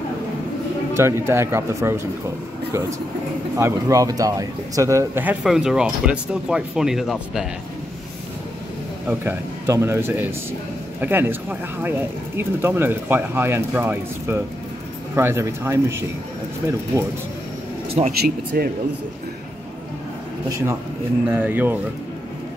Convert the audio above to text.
Don't you dare grab the frozen cup. Good. I would rather die. So the headphones are off, but it's still quite funny that that's there. Okay, Domino's it is. Again, it's quite a high, even the Domino's are quite a high-end price for Prize Every Time machine. It's made of wood. It's not a cheap material, is it? Especially not in Europe.